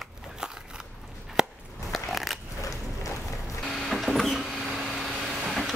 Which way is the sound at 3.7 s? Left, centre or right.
Centre.